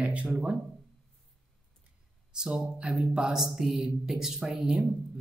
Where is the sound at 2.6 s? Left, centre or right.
Centre.